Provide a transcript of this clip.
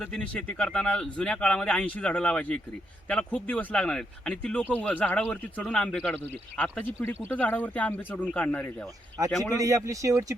पद्धतीने शेती करताना जुन्या काळामध्ये 80 झाडं लावायची एकरी, त्याला खूप दिवस लागणार आहेत आणि ती लोक झाडावरती चढून आंबे काढत होती. आत्ताची पिढी कुठं झाडावरती आंबे चढून काढणार आहे तेव्हा? आजची पिढी ही आपली शेवटची.